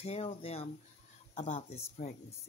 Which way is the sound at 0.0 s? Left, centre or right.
Left.